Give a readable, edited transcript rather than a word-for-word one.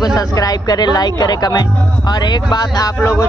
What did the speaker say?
को सब्सक्राइब करें, लाइक करें, कमेंट। और एक बात आप लोगों।